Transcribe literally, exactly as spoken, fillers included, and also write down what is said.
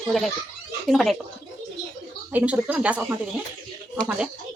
ಕಡಲೆ ಹಿಟ್ಟು, ಇನ್ನು ಕಡಲೆ ಹಿಟ್ಟು. ಐದು ನಿಮಿಷ ಬಿಟ್ಟು ನಾನು ಗ್ಯಾಸ್ ಆಫ್ ಮಾಡ್ತಿದ್ದೀನಿ. ಆಫ್ ಮಾಡಿದೆ.